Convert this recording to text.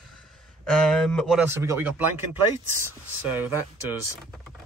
What else have we got? We got blanking plates. So that does.